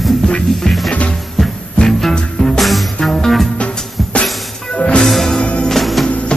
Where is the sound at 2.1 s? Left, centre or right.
Centre.